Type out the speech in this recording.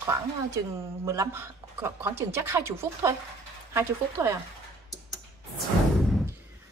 Khoảng chừng 15, khoảng chừng chắc 20 phút thôi, 20 phút thôi à.